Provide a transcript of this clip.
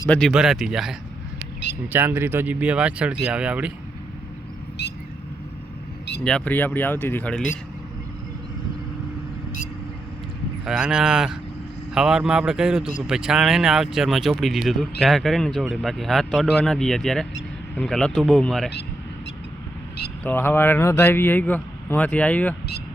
બધી ભરાતી જાહે. ચાંદરી તો હજી બે વાછળથી આવે આપણી. જાફરી આપણી આવતી હતી ખડેલી. હવે આના સવારમાં આપણે કર્યું હતું કે ભાઈ છાણ એને આવચરમાં ચોપડી દીધું હતું, ઘા કરીને ચોપડી, બાકી હાથ તો અડવા ના દઈએ અત્યારે, કેમ કે લતું બહુ મારે. તો સવારે ન ધાવી આવી ગયો, હું આવી ગયો.